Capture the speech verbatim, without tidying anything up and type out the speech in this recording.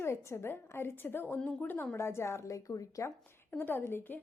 വെച്ചത് അരിച്ചത് ഒന്നും കൂടി നമ്മുടെ ആ ജാറിലേക്ക് ഒഴിക്കാം. എന്നിട്ട് അതിലേക്ക്